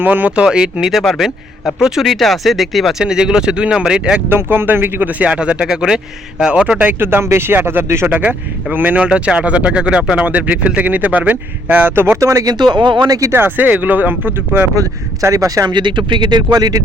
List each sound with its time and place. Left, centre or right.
0.0 s speech: right; by 2.9 s centre
3.0 s speech: centre
4.3 s a man's voice: right; by 6.8 s centre
6.8 s speech: right
8.1 s speech: right
9.0 s a man's voice: centre; by 12.2 s right
12.2 s speech: right
13.6 s a man's voice: right
14.8 s speech: right
16.5 s speech: right